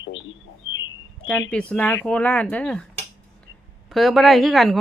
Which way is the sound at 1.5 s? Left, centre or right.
Centre.